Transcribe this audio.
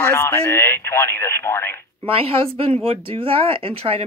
On at 8:20 this morning. My husband would do that and try to